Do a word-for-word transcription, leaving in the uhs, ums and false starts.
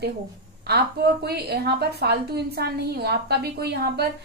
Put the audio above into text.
हो। आप कोई यहाँ पर फालतू इंसान नहीं हो, आपका भी कोई यहाँ पर।